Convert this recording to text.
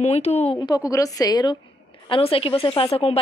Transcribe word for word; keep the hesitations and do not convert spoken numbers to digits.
Muito, um pouco grosseiro, a não ser que você faça com